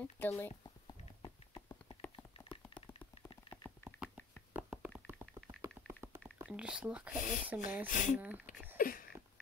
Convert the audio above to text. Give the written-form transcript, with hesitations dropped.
Delete. Just look at this amazingness.